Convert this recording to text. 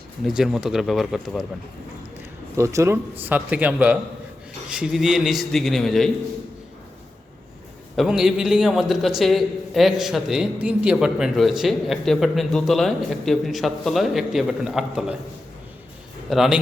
নিজের মতো করে ব্যবহার করতে পারবেন। তো চলুন ছাদ থেকে আমরা সিঁড়ি দিয়ে নিচ দিকে নেমে যাই। এবং এই বিল্ডিংয়ে আমাদের কাছে একসাথে তিনটি অ্যাপার্টমেন্ট রয়েছে। একটি অ্যাপার্টমেন্ট দোতলায়, একটি অ্যাপার্টমেন্ট সাততলায়, একটি অ্যাপার্টমেন্ট আটতলায়। রানিং।